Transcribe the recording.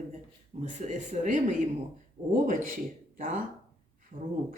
Сире ми їмо овочі та фрукти.